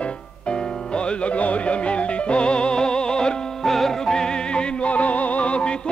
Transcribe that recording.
Alla gloria militar, Cherubino alla vittoria.